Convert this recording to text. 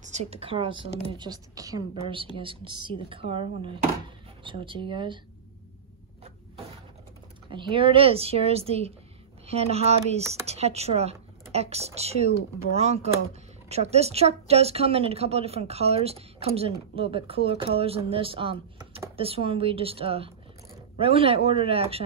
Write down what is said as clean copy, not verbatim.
Let's take the car out, so let me adjust the camera so you guys can see the car when I show it to you guys. And here it is. Here is the Panda Hobbies Tetra X2 Bronco truck. This truck does come in a couple of different colors. Comes in a little bit cooler colors than this. This one we just, right when I ordered it, actually,